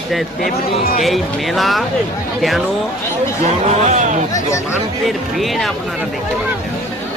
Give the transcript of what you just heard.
তেমনি এই মেলা যেন জনসমুদ্র, মানুষের ভিড় আপনারা দেখতে পাচ্ছেন।